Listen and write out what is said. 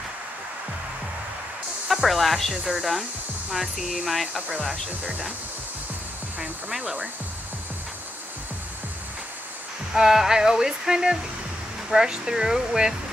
Upper lashes are done. Want to see my upper lashes are done. Time for my lower. I always kind of brush through with